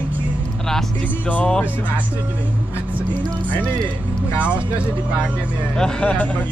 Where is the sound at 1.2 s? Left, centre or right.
Left.